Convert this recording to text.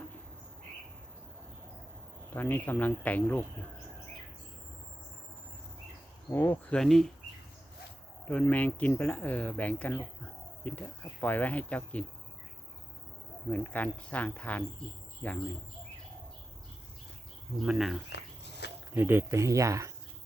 ตอนนี้กำลังแต่งลูกอยู่ โอ้เครือนี้ โดนแมงกินไปแล้วเออแบ่งกันลูกกินเถอะครับปล่อยไว้ให้เจ้ากิน เหมือนการสร้างทานอีกอย่างหนึ่ง ดูมะนาว เดี๋ยวเด็ดไปให้ย่า